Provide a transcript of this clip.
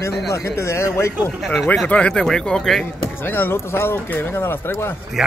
Una gente de Waco. El Waco, toda la gente de Waco, ok. Sí, que se vengan el otro sábado, que vengan a las treguas. Ya.